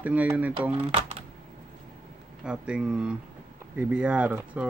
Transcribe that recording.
Ngayon itong ating AVR. So